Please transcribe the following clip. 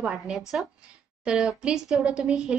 वाढण्याचं. तर प्लीज तेवढं तुम्ही हेल्प.